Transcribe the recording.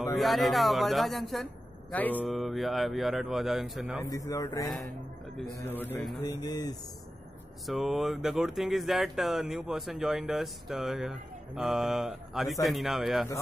We are at Wardha Junction, guys. So we are at Wardha Junction now. And this is our train. And this is our train. Thing is, so the good thing is that new person joined us, Aditya Ninave. Yeah.